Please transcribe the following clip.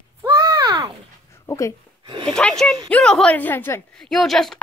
Fly! Okay. Detention? You don't go to detention. You're just